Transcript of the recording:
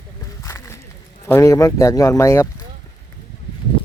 ฝั่งนี้กำลังแตกยอดไม้ครับ